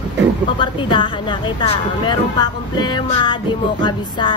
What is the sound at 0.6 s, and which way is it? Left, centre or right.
Music, centre.